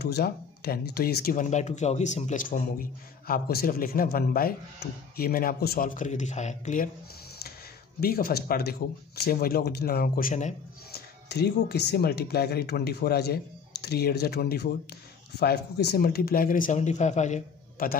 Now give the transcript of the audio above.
2 ज़ा 10, तो इसकी 1/2 क्या होगी, सिंपलेस्ट फॉर्म होगी। आपको सिर्फ लिखना है 1/2। ये मैंने आपको सॉल्व करके दिखाया है, क्लियर। बी का फर्स्ट पार्ट देखो, सेम वही क्वेश्चन है। 3 को किससे मल्टीप्लाई करें 24 आ जाए, 3 8 ज़ा 24। 5 को किससे मल्टीप्लाई करें 75 आ जाए, पता।